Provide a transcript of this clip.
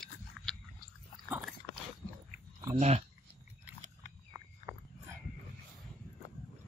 Mana?